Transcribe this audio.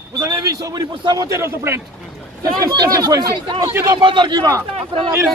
Vous avez vu, ils sont venus pour saboter notre plainte. Qu'est-ce qu'il faut ici? Parce qu'ils n'ont pas d'argument. Ils